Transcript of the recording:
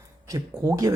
즉 고기압의